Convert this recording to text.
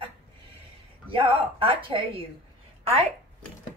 Y'all, I tell you, I